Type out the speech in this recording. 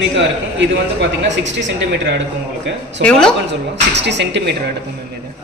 யூனிக்காக இருக்கும். இது வந்து பார்த்தீங்கன்னா 60 சென்டிமீட்டர் அடுப்பு உங்களுக்கு. ஸோ எவ்வளோ? சொல்லலாம், 60 சென்டிமீட்டர் அடுப்பு மேம் இது.